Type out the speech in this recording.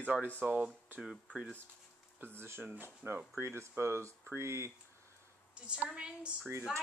Already sold to predisposition, no, predisposed, Determined.